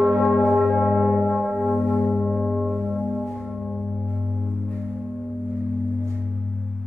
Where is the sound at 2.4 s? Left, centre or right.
Centre.